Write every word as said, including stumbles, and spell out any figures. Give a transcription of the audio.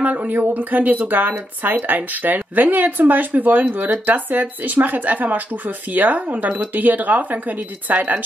Und hier oben könnt ihr sogar eine Zeit einstellen. Wenn ihr jetzt zum Beispiel wollen würdet, dass jetzt, ich mache jetzt einfach mal Stufe vier und dann drückt ihr hier drauf, dann könnt ihr die Zeit einstellen.